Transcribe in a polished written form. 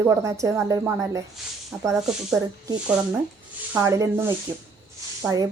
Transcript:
കൊണ്ടുവന്ന് വെച്ചാൽ നല്ലൊരു മണമല്ലേ. അപ്പോൾ അതൊക്കെ പെറുക്കി കൊണ്ടുവന്ന് ഹാളിലെന്നും വെക്കും. പഴയ.